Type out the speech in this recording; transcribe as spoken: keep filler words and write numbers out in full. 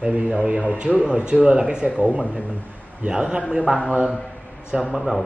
Tại vì rồi hồi trước hồi xưa là cái xe cũ mình thì mình dỡ hết mấy cái băng lên, xong bắt đầu.